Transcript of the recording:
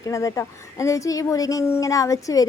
കേട്ടോ. എന്ന് വെച്ചാൽ ഈ മുരിങ്ങ ഇങ്ങനെ അവച്ച് വരും.